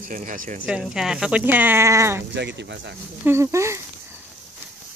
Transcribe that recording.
เชิญค่ะเชิญ เชิญค่ะขอบคุณค่ะ ผู้ช่วยกิติมศักดิ์